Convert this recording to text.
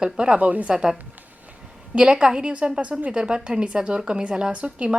प्रकल्प राबवले जातात. गेल्या काही दिवसांपासून विदर्भात थंडीचा जोर कमी झाला असून किमान.